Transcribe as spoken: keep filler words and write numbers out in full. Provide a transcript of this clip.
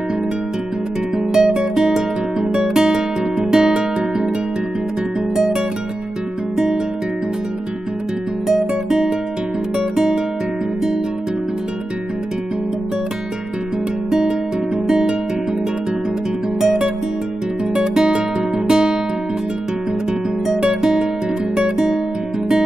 (no speech)